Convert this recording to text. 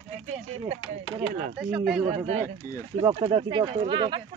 কি বক্তা দাও, কি বক্তা।